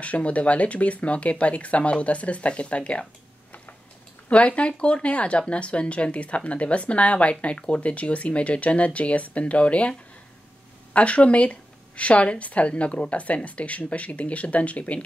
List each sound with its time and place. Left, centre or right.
0.0 s speech: left
4.3 s speech: left